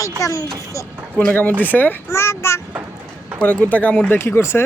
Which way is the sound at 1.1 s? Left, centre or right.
Left.